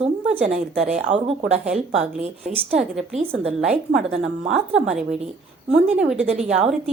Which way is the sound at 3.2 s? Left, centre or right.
Right.